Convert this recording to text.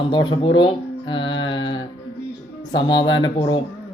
സന്തോഷപൂർവ്വം സമാധാനപൂർവ്വം.